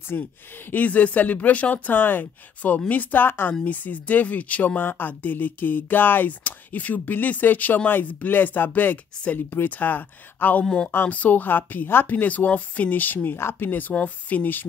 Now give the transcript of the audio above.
It's a celebration time for Mr. and Mrs. David Chioma Adeleke. Guys, if you believe say Chioma is blessed, I beg, celebrate her. I'm so happy. Happiness won't finish me. Happiness won't finish me.